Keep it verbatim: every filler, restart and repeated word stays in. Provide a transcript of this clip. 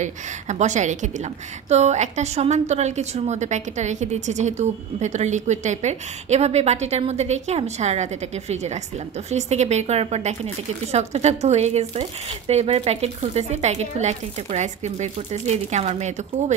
বসায় রেখে দিলাম। তো একটা সমান্তরাল কিছুর মধ্যে প্যাকেটটা রেখে দিচ্ছি, যেহেতু ভেতরে লিকুইড টাইপের। এভাবে বাটিটার মধ্যে রেখে আমি সারা রাত এটাকে ফ্রিজে রাখছিলাম। তো ফ্রিজ থেকে বের করার পর দেখেন এটা কিন্তু শক্ত শক্ত হয়ে গেছে। তো এবারে প্যাকেট খুলতেছি, প্যাকেট খুলে একটা একটা করে আইসক্রিম বের করতেছি। এদিকে আমার মেয়ে তো খুব